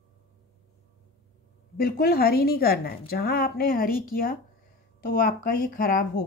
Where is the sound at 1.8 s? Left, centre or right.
Left.